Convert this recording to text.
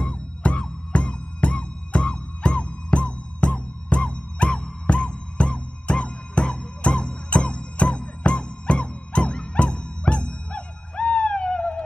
(no speech)